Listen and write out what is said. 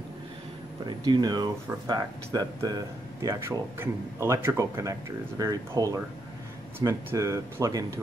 But I do know for a fact that the actual electrical connector is very polar. It's meant to plug into